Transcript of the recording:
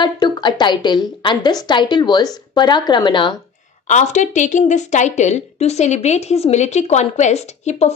Took a title, and this title was Parakramana. After taking this title to celebrate his military conquest, he